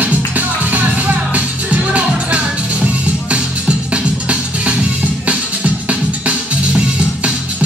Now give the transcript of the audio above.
Last round, do it overtime.